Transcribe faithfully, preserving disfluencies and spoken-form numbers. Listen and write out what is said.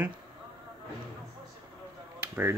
Very.